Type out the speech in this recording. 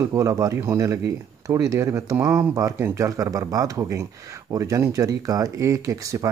गोलाबारी होने लगी। थोड़ी देर में तमाम बारकें जलकर बर्बाद हो गईं और जनीचरी का एक एक सिपाही।